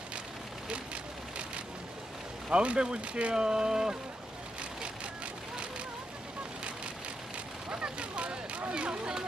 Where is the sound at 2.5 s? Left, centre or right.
Right.